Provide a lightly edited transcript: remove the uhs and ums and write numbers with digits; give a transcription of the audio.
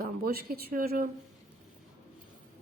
Boş geçiyorum.